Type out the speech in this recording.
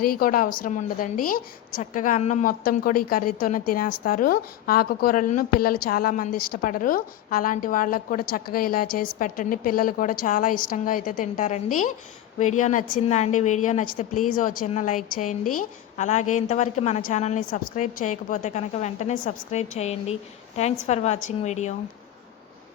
Curry కూడా అవసరం ఉండదండి. చక్కగా అన్నం మొత్తం కూడా ఈ కర్రీతోనే తినేస్తారు. ఆకుకూరలను పిల్లలు చాలామంది ఇష్టపడరు. అలాంటి వాళ్ళకు కూడా చక్కగా ఇలా చేసి పెట్టండి, పిల్లలు కూడా చాలా ఇష్టంగా అయితే తింటారండి. వీడియో నచ్చిందా అండి? వీడియో నచ్చితే ప్లీజ్ ఓ చిన్న లైక్ చేయండి. అలాగే ఇంతవరకు మన ఛానల్ని సబ్స్క్రైబ్ చేయకపోతే కనుక వెంటనే సబ్స్క్రైబ్ చేయండి. Thanks for watching video.